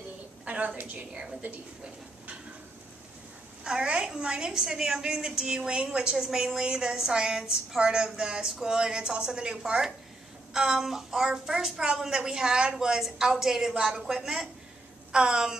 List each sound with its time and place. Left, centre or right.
0.5 s a sound: right
0.9 s a woman's voice: right
3.6 s a woman's voice: centre